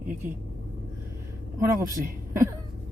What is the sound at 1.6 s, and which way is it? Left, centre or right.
Speech, centre.